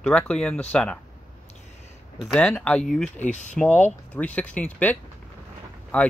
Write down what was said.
directly in the center. Then I used a small 3/16 bit. I